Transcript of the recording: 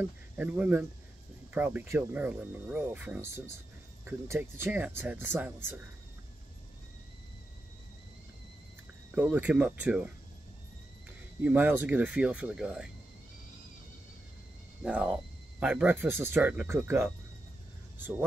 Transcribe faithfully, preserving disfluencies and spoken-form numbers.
And women. He probably killed Marilyn Monroe, for instance. Couldn't take the chance, had to silence her. Go look him up, too. You might also get a feel for the guy. Now, my breakfast is starting to cook up. So what?